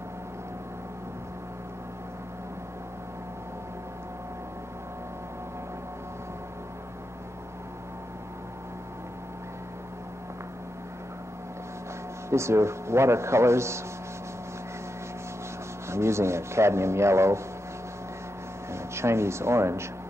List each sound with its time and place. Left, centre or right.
12.3 s a man's voice: right
15.9 s a man's voice: right
18.7 s speech: right